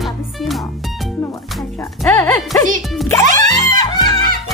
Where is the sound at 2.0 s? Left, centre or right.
Centre.